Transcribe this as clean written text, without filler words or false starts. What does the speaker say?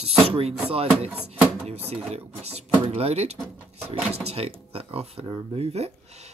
Screen side of it, you'll see that it will be spring loaded. So we just take that off and remove it.